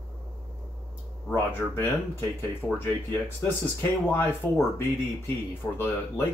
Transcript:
Roger Ben, KK4JPX. This is KY4BDP for the Lake